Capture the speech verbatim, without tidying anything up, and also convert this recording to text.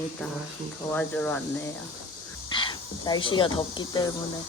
도와주러 왔네요. 날씨가 덥기 때문에.